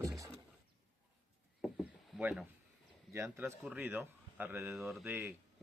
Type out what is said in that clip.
Bueno, ya han transcurrido alrededor de